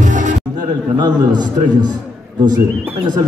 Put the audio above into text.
El canal de las estrellas. Entonces, véngase.